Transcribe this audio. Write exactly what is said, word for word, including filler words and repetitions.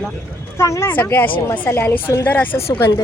चांगला आहे ना? सगळे असे मसाले आणि सुंदर असं सुगंध.